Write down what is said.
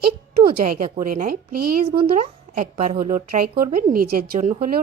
একটু জায়গা করে নেয়। প্লিজ বন্ধুরা, একবার হলেও ট্রাই করবেন, নিজের জন্য হলেও।